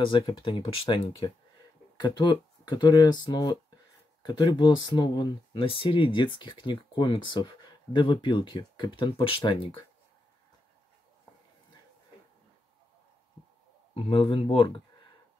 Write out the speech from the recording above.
О Капитане Подштаннике, который был основан на серии детских книг-комиксов Дэва Пилки «Капитан Подштанник». Мелвин Борг.